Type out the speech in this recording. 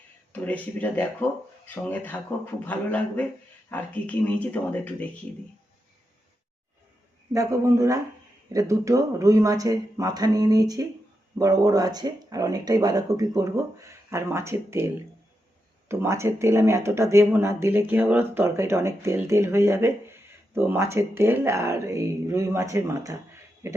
তো রেসিপিটা দেখো, সঙ্গে থাকো, খুব ভালো লাগবে। আর কি কি নিয়েছি তোমাদের একটু দেখিয়ে দিই। দেখো বন্ধুরা, এটা দুটো রুই মাছের মাথা নিয়ে নিয়েছি, বড় বড় আছে, আর অনেকটাই বাঁধাকপি করব। আর মাছের তেল, তো মাছের তেল আমি এতটা দেবো না, দিলে কী হবে বলো তো, তরকারিটা অনেক তেল তেল হয়ে যাবে। তো মাছের তেল আর এই রুই মাছের মাথা, এটা।